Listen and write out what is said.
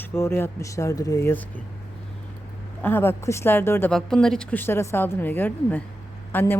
Oraya atmışlar duruyor, yazık ya. Aha bak kuşlar da orada bak. Bunlar hiç kuşlara saldırmıyor, gördün mü? Annem.